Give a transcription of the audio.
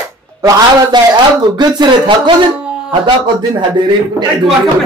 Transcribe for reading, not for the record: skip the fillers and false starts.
Waxaa la dhahay aabo god sireed ha qodin, haddaa qodin ha dheereyn ku dhici. Waa ka.